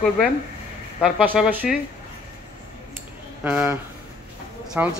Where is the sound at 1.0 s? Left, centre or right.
Centre.